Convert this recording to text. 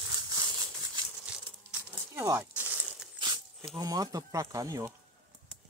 Aqui vai. Tem que arrumar uma tampa pra cá, melhor.